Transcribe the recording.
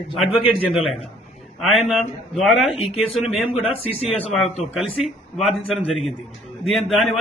Advocate general ఆయన ద్వారా ఈ కేసును మేము కూడా సిసిఎస్ వారితో కలిసి వాదించడం జరిగింది. దానివల్ల.